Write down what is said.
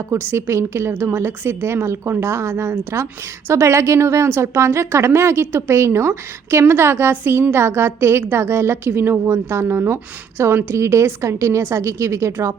ಕುಡಿಸಿ ಪೇಯ್ನ್ ಕಿಲ್ಲರ್ದು ಮಲಗಿಸಿದ್ದೆ, ಮಲ್ಕೊಂಡ. ಆನಂತರ ಸೊ ಬೆಳಗ್ಗೆನೂ ಒಂದು ಸ್ವಲ್ಪ ಅಂದರೆ ಕಡಿಮೆ ಆಗಿತ್ತು ಪೇಯ್ನು. ಕೆಮ್ಮಿದಾಗ, ಸೀನ್ದಾಗ, ತೇಗ್ದಾಗ ಎಲ್ಲ ಕಿವಿ ನೋವು ಅಂತ ಅನ್ನೋನು. ಸೊ ಒಂದು 3 ಡೇಸ್ ಕಂಟಿನ್ಯೂಸ್ ಆಗಿ ಕಿವಿಗೆ ಡ್ರಾಪ್.